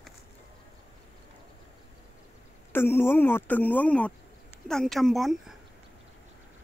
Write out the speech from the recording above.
Từng luống một, từng luống một đang chăm bón.